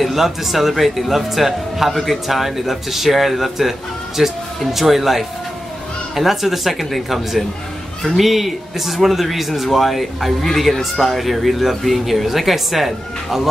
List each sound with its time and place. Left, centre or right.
0.0 s speech: centre